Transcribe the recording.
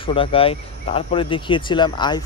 টাকায়। তারপরে দেখিয়েছিলাম।